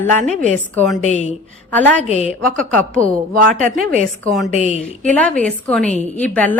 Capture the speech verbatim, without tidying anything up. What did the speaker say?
బెల్లాన్ని వేసుకోండి. అలాగే ఒక కప్పు వాటర్ని వేసుకోండి. ఇలా వేసుకొని ఈ బెల్లం.